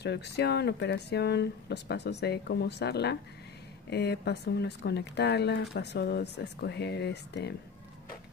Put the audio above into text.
Introducción, operación, los pasos de cómo usarla. Paso 1 es conectarla, paso 2 escoger.